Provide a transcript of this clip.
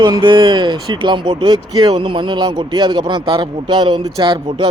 வந்து ஷீட்லாம் போட்டு கீழே வந்து மண்ணுலாம் கொட்டி அதுக்கப்புறம் தரை போட்டு அதில் வந்து சேர் போட்டு.